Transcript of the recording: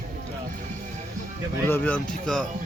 Burada bir antika.